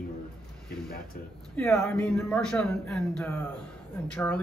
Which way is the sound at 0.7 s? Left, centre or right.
Left.